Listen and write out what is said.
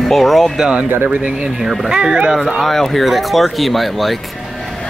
Well, we're all done, got everything in here, but I figured out an aisle here that Clarky might like.